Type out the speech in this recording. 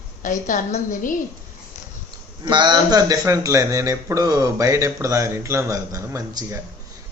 అయితే అన్నం తిని మాదంతా డిఫరెంట్లే. నేను ఎప్పుడు బయట ఎప్పుడు తాగను, ఇంట్లో తాగుతాను మంచిగా.